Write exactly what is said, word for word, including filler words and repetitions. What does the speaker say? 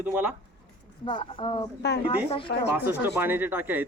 तुम्हाला किती? पासष्ट पाण्याचे टाके आहेत.